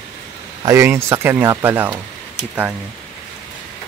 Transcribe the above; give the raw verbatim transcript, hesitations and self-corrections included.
Ayun yung sakyan nga pala, oh. Kita nyo.